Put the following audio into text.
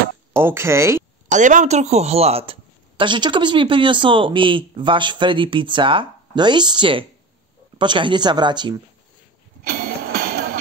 OK. Ale ja mám trochu hlad. Takže čo keby si mi priniesol mi váš Freddy pizza? No iste. Počkaj, hneď sa vrátim.